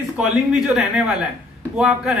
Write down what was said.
Calling भी जो रहने वाला है वो आपका।